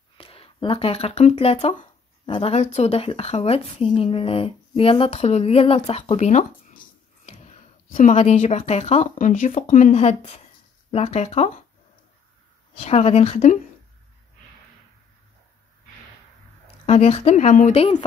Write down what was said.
العقيقة رقم 3، هذا غير توضيح الأخوات، يعني يلا دخلوا يلا التحقوا بينا. ثم غادي نجيب عقيقة ونجي فوق من هاد العقيقة. شحال غادي نخدم؟ غادي نخدم عمودين.